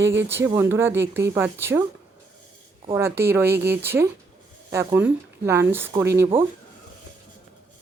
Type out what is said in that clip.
হয়ে গেছে বন্ধুরা, দেখতেই পাচ্ছ কড়াতেই রয়ে গেছে। এখন লাঞ্চ করে নেব।